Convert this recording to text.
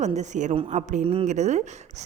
வந்து சேரும் அப்படிங்கிறது.